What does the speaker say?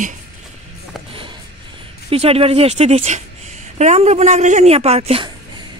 पछाडिबाट चाहिँ यस्तै देख्छ। राम्रो बनाएको रहेछ नि यहाँ पार्क त।